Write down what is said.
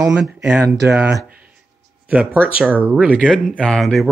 And the parts are really good. They